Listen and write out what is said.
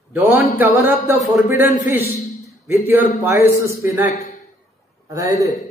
Don't cover up the forbidden fish with your pious spinach. അതായത്